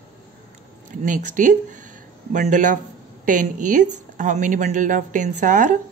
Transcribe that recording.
Next is bundle of 10 is, how many bundle of tens are?